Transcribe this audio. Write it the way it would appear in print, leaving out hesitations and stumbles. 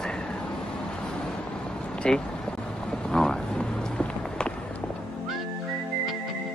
Tea? All right.